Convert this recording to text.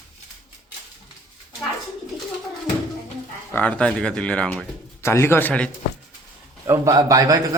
काढता येते का तिले रांगोळी? चालली का शाळेत? बाय बाय तर.